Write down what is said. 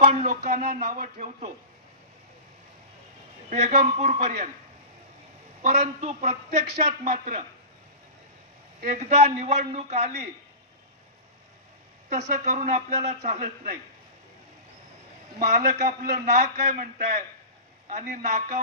आपण लोकांना नावं ठेवतो बेगमपूर पर्यंत, परंतु प्रत्यक्षात मात्र एकदा निवडणूक आली तसं करून आपल्याला चालत नाही. मालक आपलं नाक आहे म्हणताय आणि नाका.